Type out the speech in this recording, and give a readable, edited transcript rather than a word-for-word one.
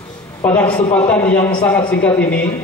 Pada kesempatan yang sangat singkat ini,